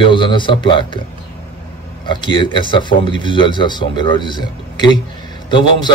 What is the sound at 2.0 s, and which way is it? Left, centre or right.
A man's voice, centre.